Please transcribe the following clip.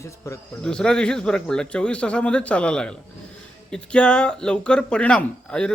फरक पडला. दुसऱ्या दिवशीच फरक पडला, 24 तासामध्येच चालायला लागला. इतक्या लवकर परिणाम.